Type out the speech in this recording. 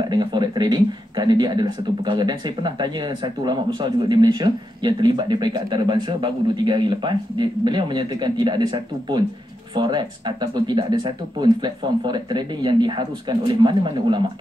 Dengan forex trading kerana dia adalah satu perkara. Dan saya pernah tanya satu ulama besar juga di Malaysia yang terlibat di peringkat antarabangsa baru 2-3 hari lepas, beliau menyatakan tidak ada satu pun forex ataupun tidak ada satu pun platform forex trading yang diharuskan oleh mana-mana ulama.